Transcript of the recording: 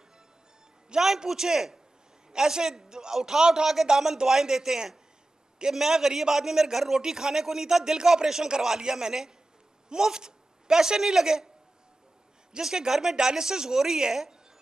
जाएं पूछे, ऐसे उठा उठा के दामन दुआएं देते हैं कि मैं गरीब आदमी, मेरे घर रोटी खाने को नहीं था, दिल का ऑपरेशन करवा लिया मैंने, मुफ्त, पैसे नहीं लगे। जिसके घर में डायलिसिस हो रही है।